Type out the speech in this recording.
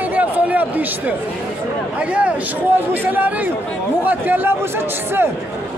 Ham solyapti deyishdi. Agar ishqiboz bo'lsalaring, yo'qotganlar bo'lsa chiqsin.